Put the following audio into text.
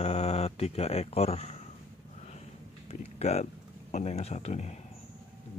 Tiga ekor pikat. Mana yang satu nih?